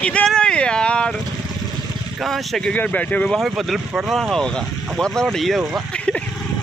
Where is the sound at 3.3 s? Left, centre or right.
Centre.